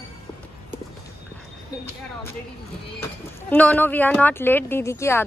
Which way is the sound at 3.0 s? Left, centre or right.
Centre.